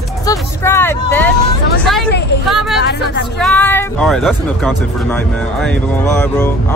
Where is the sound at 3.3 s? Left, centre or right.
Centre.